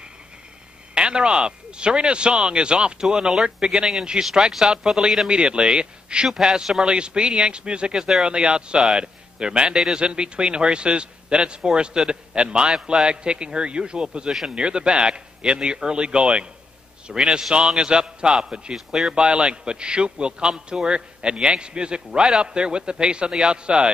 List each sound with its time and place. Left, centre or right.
0.9 s speech: right
5.3 s speech: right
8.0 s speech: centre
8.3 s speech: right